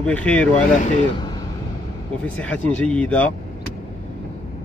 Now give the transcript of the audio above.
بخير وعلى خير وفي صحة جيدة.